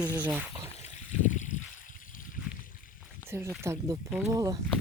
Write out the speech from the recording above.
Дуже жарко. Це вже так дополола.